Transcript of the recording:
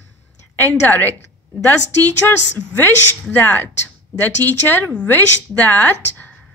Indirect. The teachers wished that. The teacher wished that.